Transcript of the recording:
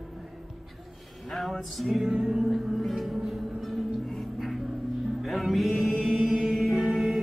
Now it's you and me.